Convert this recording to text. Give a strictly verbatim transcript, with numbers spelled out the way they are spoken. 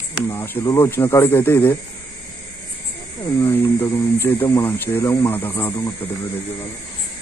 నా సెల్లులో వచ్చిన కాడికి అయితే ఇదే. ఇంతకు మించి అయితే మనం చేయలేము, మన కాదు పెద్ద పెద్ద.